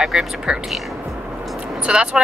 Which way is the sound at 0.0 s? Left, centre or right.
Centre.